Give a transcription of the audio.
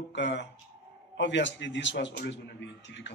Obviously this was always going to be a difficult.